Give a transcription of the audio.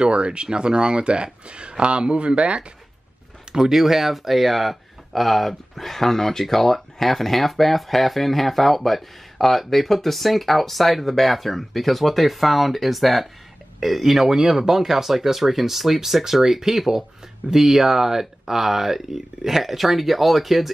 Storage, nothing wrong with that. Moving back, we do have a, I don't know what you call it, half and half bath, half in, half out, but they put the sink outside of the bathroom because what they found is that, you know, when you have a bunkhouse like this where you can sleep 6 or 8 people, the trying to get all the kids